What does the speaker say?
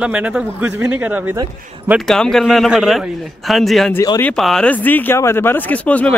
मैंने तो कुछ भी नहीं करा अभी तक, बट काम करना ना पड़ रहा है। हाँ जी हाँ जी। और ये पारस जी, क्या बात है, पारस किस पोस्ट में?